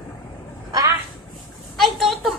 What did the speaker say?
Ah! I got them.